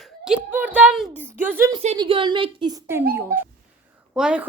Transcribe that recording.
Git buradan, gözüm seni görmek istemiyor. Vay.